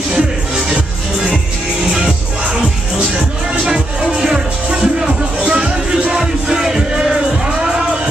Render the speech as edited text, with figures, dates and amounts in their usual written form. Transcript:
Shit. Okay, now everybody say hip hop.